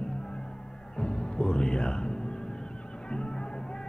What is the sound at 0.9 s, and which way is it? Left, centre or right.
Music, left.